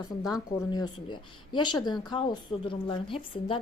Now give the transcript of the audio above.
Tarafından korunuyorsun diyor. Yaşadığın kaoslu durumların hepsinden.